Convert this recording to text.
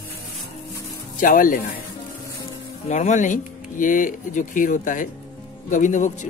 चावल लेना है, नॉर्मल नहीं, ये जो खीर होता है गोविंदभोग